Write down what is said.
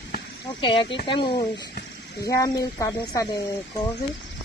Ok, aqui temos já 1000 cabeças de couve.